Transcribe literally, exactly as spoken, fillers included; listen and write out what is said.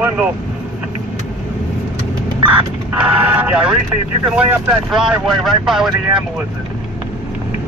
Lindell. Yeah, Reese, if you can lay up that driveway right by where the ambulance is.